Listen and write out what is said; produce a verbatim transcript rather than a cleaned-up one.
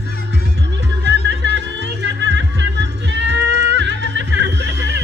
Ini juga Mas Ari, nggak kalah ceboknya. Ayo Mas Ari.